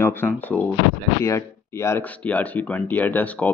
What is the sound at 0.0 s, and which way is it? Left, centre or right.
Speech, left.